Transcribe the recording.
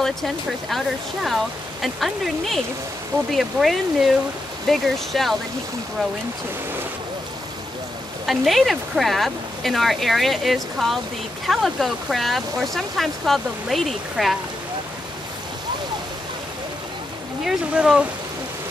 Skeleton for his outer shell, and underneath will be a brand new, bigger shell that he can grow into. A native crab in our area is called the calico crab, or sometimes called the lady crab. And here's a little